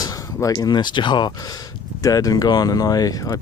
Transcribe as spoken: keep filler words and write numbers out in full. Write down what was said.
Like in this jar, dead and gone, and I, I